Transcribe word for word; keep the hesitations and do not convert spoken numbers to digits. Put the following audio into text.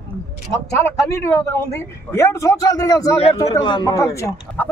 మాకు చాలా కన్నీటి వేదనగా ఉంది. ఏడు సంవత్సరాలు తిరిగాం సార్, ఏడు సంవత్సరాలు పట్టాలు ఇచ్చాం.